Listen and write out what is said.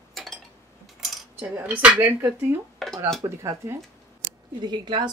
चलिए अब इसे ब्लेंड करती हूँ और आपको दिखाते हैं। ये देखिए, ग्लास।